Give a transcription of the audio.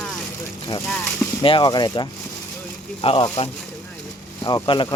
ครับ จ้า แม่เอาออกอะไรตัว เอาออกก่อน เอาออกก่อนแล้ว